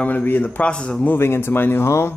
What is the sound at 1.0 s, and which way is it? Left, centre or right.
Speech, left.